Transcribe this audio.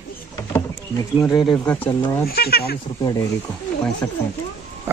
Maximum rate इसका चल रहा है 45 रुपये डेयरी को, 65 फैट।